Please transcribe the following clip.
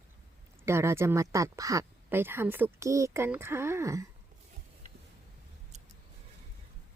เดี๋ยวเราจะมาตัดผักไปทำสุกี้กันค่ะ